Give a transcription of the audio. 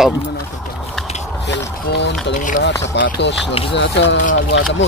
Cellphone, tanong mo lahat, sapatos. Nandun na sa alwada mo.